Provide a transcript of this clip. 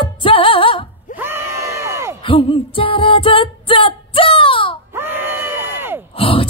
짜. 공짜라 짜짜짜.